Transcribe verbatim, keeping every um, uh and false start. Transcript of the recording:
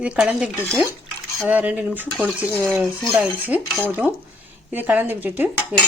இது கலந்து விட்டுட்டு, அதாவது ரெண்டு நிமிஷம் கொதிச்சு சூடாயிடுச்சு, போதும். இதை கலந்து விட்டுட்டு.